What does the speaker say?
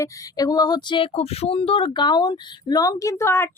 এগুলো হচ্ছে খুব সুন্দর গাউন, লং কিন্তু 8।